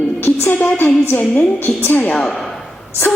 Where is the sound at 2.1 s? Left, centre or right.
Centre.